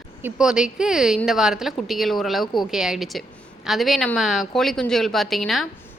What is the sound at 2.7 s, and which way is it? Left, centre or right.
A woman's voice, centre.